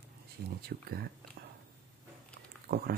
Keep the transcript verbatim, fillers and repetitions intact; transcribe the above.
Sini juga. Kok.